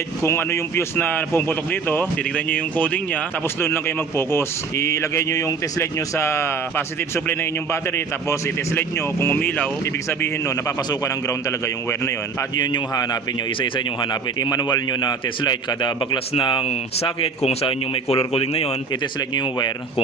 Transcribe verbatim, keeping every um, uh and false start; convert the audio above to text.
Kung ano yung fuse na pumuputok dito, titignan nyo yung coding niya, tapos doon lang kayo mag-focus. Ilagay nyo yung test light nyo sa positive supply ng inyong battery, tapos i-test light nyo kung umilaw, ibig sabihin no, napapasukan ng ground talaga yung wire na yon. At yun yung hanapin nyo, isa-isa yung hanapin. I-manual nyo na test light kada baklas ng socket kung saan yung may color coding na yon, i-test light nyo yung wire kung